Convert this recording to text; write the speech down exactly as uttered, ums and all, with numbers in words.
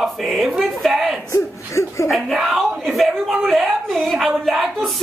Favorite fans. And now, if everyone would help me, I would like to